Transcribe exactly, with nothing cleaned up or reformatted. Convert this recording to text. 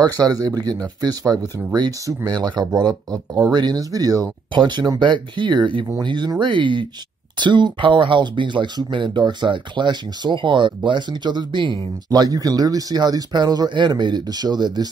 Darkseid is able to get in a fist fight with enraged Superman, like I brought up already in this video, punching him back here even when he's enraged. Two powerhouse beings like Superman and Darkseid clashing so hard, blasting each other's beams. Like, you can literally see how these panels are animated to show that this